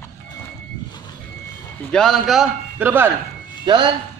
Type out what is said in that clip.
Tiga langkah ke depan. Jalan.